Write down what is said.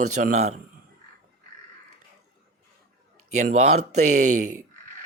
சொன்னார், என் வார்த்தையை.